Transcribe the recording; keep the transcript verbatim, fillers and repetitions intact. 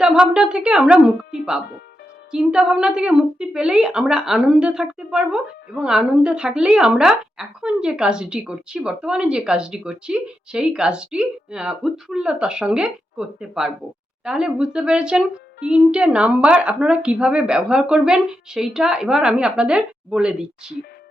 ভাবনা থেকে আমরা মুক্তি পাবো। চিন্তা ভাবনা থেকে মুক্তি পেলেই আমরা আনন্দে থাকতে পারবো এবং আনন্দে থাকলেই আমরা এখন যে কাজটি করছি, বর্তমানে যে কাজটি করছি, সেই কাজটি উৎফুল্লতার সঙ্গে করতে পারবো। তাহলে বুঝতে পেরেছেন তিনটে নাম্বার আপনারা কিভাবে ব্যবহার করবেন, সেইটা এবার আমি আপনাদের বলে দিচ্ছি।